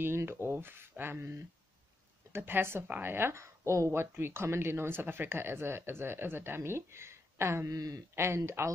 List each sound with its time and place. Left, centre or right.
0.0 s a woman's voice: right
7.7 s speech: right
8.1 s a woman's voice: right